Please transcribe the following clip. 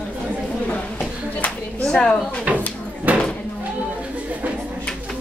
So.